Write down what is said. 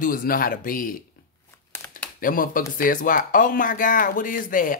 Do is know how to beg. That motherfucker says, why? Oh my God, what is that?